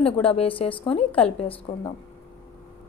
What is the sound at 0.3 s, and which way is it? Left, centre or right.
Speech, left.